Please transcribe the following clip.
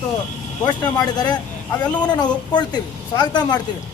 ಘೋಷಣೆ ಮಾಡಿದ್ದಾರೆ. ಅವೆಲ್ಲವನ್ನೂ ನಾವು ಒಪ್ಕೊಳ್ತೀವಿ, ಸ್ವಾಗತ ಮಾಡ್ತೀವಿ.